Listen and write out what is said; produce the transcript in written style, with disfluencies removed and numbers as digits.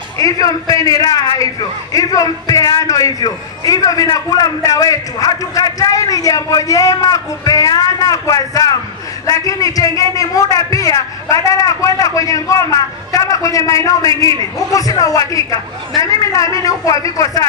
Hivyo mpeni raha, hivyo mpeano, hivyo vinakula muda wetu. Hatukatai, ni jambo jema kupeana kwa zamu, lakini tengeni muda pia, badala ya kwenda kwenye ngoma kama kwenye maeneo mengine. Huku sina uhakika, na mimi naamini huku haviko sana.